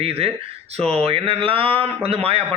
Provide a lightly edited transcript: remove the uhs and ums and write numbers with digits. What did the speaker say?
தெரியுது. ஸோ என்னென்னலாம் வந்து மாயா.